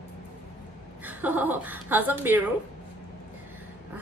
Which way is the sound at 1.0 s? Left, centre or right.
Centre.